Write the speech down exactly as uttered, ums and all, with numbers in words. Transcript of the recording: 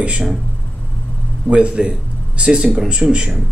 With the system consumption.